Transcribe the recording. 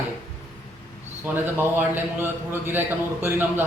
सोन्याचा भाव वाढल्यामुळं थोडं गिरायकांवर परिणाम झाला.